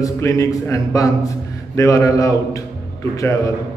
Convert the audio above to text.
Clinics and banks, they were allowed to travel.